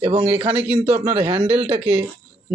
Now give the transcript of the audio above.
এবং এখানে কিন্তু আপনার হ্যান্ডেলটাকে।